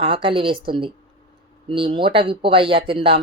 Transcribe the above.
ఆకలి వేస్తుంది. నీ మూట విప్పువయ్యా, తిందాం.